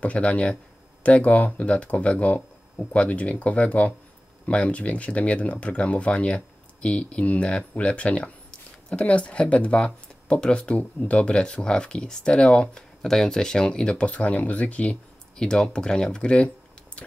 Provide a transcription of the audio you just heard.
Posiadanie tego dodatkowego układu dźwiękowego. Mają dźwięk 7.1, oprogramowanie i inne ulepszenia. Natomiast HB2 po prostu dobre słuchawki stereo, nadające się i do posłuchania muzyki, i do pogrania w gry.